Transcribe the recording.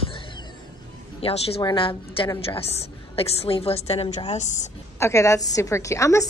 Y'all, she's wearing a denim dress, like sleeveless denim dress. Okay, that's super cute. I'm a